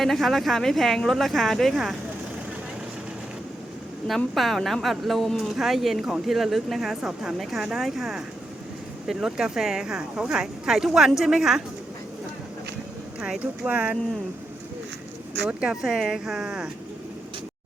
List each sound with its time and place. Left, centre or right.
0.0 s speech: centre
4.0 s speech: centre
13.4 s speech: right
15.7 s speech: centre